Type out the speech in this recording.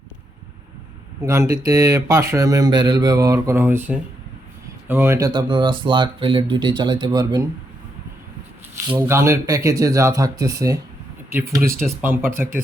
গানটিতে 500 mm barrel ব্যবহার করা হয়েছে এবং এটাতে আপনারা স্লাগ পেলেট দুইটাই চালাইতে পারবেন। এবং গানের প্যাকেজে যা থাকতেছে, একটি ফুল স্টেজ পাম্পার থাকতেছে।